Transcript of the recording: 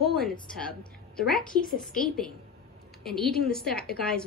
Hole in its tub. The rat keeps escaping and eating the guy's.